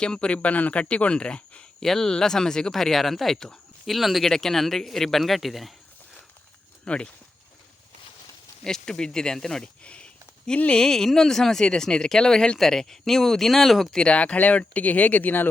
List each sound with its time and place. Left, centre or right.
0.0 s speech: centre
1.8 s speech: centre
3.8 s speech: centre
6.8 s speech: left
8.6 s speech: centre
9.8 s a sound: left
10.8 s speech: centre
14.0 s speech: left